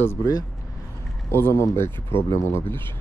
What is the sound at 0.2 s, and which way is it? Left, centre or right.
Speech, left.